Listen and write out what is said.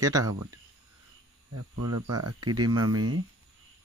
কেইটা হ'ব? এফালৰ পৰা আঁকি দিম আমি।